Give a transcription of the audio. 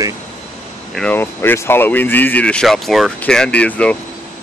You know, I guess Halloween's easy to shop for. Candy is though.